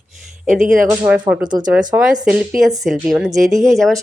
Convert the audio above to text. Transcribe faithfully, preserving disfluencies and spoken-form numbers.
এদিকে দেখো সবাই ফটো তুলছে, মানে সবাই সেলফি আর সেলফি, মানে যেদিকেই যাবে।